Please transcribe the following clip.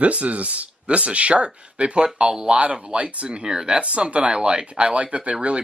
This is sharp. They put a lot of lights in here. That's something I like. I like that they really